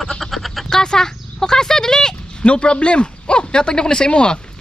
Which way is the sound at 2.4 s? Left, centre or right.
Left.